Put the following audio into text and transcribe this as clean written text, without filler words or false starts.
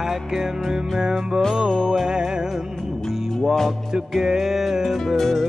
I can remember when we walked together.